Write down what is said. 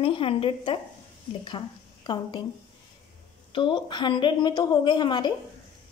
100 तक लिखा काउंटिंग, तो 100 में तो हो गए हमारे।